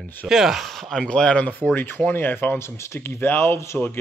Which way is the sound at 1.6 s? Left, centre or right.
Left.